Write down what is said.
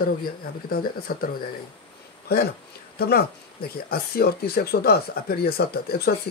हो गया, यहाँ पे कितना हो जाएगा 70 हो जाएगा, ये हो जाए ना। तब ना देखिए 80 और 30 110 और फिर ये 70 तो 180।